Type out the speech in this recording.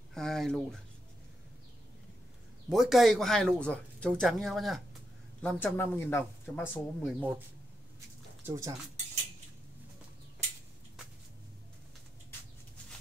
Hai lụ này. Mỗi cây có hai lụ rồi, trâu trắng nha các bác nhá. 550.000 đồng cho mã số 11, trâu trắng.